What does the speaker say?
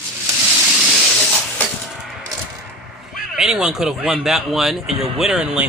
Anyone could have won that one, and your winner in lane